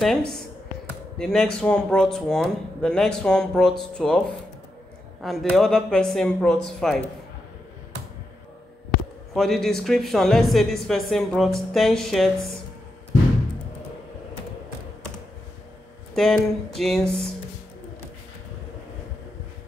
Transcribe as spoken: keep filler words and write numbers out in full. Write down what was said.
Items. The next one brought one, the next one brought twelve, and the other person brought five. For the description, let's say this person brought ten shirts, ten jeans,